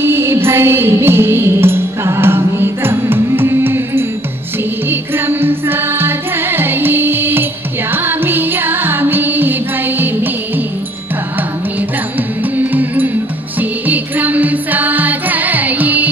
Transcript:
Bhaimi കാമിതം ശീഘ്രം സാധയി Yami Yami Bhaimi കാമിതം ശീഘ്രം സാധയി.